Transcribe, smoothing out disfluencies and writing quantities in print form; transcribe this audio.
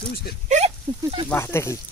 Bah, teki.